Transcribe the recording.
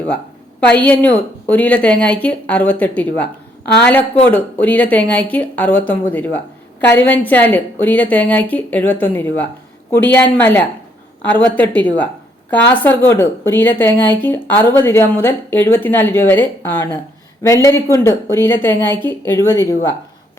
രൂപ. പയ്യന്നൂർ ഒരു കിലോ തേങ്ങയ്ക്ക് 68 രൂപ. ആലക്കോട് ഒരു കിലോ തേങ്ങയ്ക്ക് 69 രൂപ. കരുവഞ്ചാൽ ഒരു കിലോ തേങ്ങയ്ക്ക് 71 രൂപ. കുടിയാൻമല 68 രൂപ. കാസർഗോഡ് ഒരു കിലോ തേങ്ങയ്ക്ക് 60 രൂപ മുതൽ 74 രൂപ വരെ ആണ്. വെള്ളരിക്കുണ്ട് ഒരു കിലോ തേങ്ങയ്ക്ക് 70 രൂപ.